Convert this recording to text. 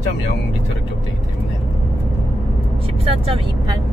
0리터로 기록되기 때문에 14.28.